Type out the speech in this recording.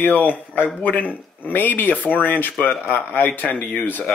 I wouldn't, maybe a 4-inch, but I tend to use